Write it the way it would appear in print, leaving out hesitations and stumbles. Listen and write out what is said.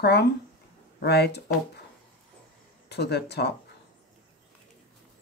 Crumb right up to the top.